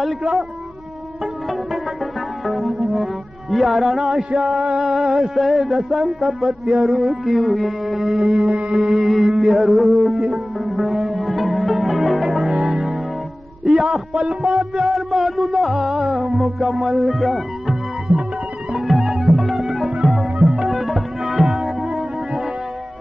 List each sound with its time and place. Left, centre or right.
2.4 s music: centre
4.6 s speech: centre
6.2 s music: centre
8.5 s music: right
8.7 s music: centre
13.7 s a man's voice: centre
14.6 s music: centre
20.1 s tabla: centre